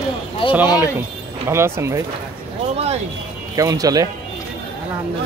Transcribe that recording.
আসসালামু আলাইকুম, ভালো আছেন ভাই? কেমন চলে?